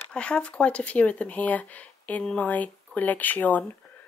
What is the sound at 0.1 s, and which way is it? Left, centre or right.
Speech, centre.